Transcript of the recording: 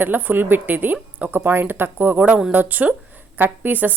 Full bit ఇది, ఒక point తక్కువ కూడా ఉండొచ్చు. Cut pieces.